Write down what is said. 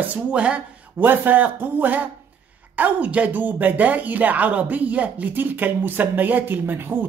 درسوها وفاقوها، أوجدوا بدائل عربية لتلك المسميات المنحوتة.